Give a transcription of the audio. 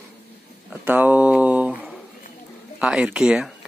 Atau ARG ya.